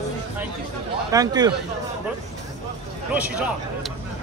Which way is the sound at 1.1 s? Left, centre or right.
Centre.